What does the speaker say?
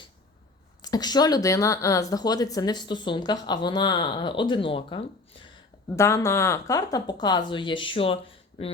Якщо людина знаходиться не в стосунках, а вона одинока, дана карта показує, що